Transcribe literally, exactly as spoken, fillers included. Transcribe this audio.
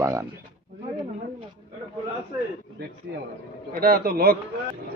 বাগান। এটা তো লক।